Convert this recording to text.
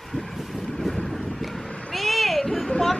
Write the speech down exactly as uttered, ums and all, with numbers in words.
นี่ถึงหัว